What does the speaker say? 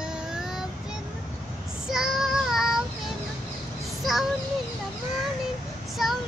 Love him, serve him, sound in the morning, sound.